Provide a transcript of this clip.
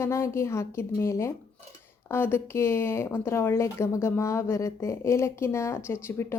ಚೆನ್ನಾಗಿ ಹಾಕಿದ ಮೇಲೆ ಅದಕ್ಕೆ ಒಂಥರ ಒಳ್ಳೆ ಘಮ ಘಮ ಬರುತ್ತೆ. ಏಲಕ್ಕಿನ ಚಚ್ಚಿಬಿಟ್ಟು.